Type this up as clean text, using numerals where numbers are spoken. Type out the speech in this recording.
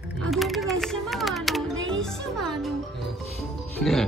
അതുകൊണ്ട് വിഷമമാണോ ദേഷ്യമാണോ?